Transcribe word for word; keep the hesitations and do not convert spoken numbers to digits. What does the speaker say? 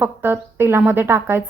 फक्त तेलामध्ये टाकायचं.